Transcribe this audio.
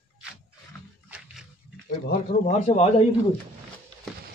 भाई बाहर करो, बाहर से आवाज आई अभी कोई।